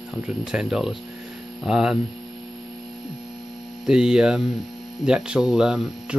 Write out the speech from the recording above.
$110. The actual